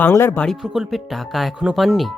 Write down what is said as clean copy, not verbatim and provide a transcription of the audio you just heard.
বাংলার বাড়ি প্রকল্পের টাকা এখনও পাননি?